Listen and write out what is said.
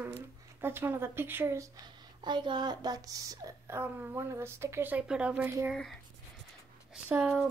That's one of the pictures I got. That's one of the stickers I put over here. So.